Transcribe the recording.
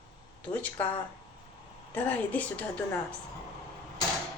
Тучка, давай іди сюди до нас.